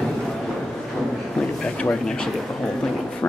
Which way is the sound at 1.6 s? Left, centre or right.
Centre.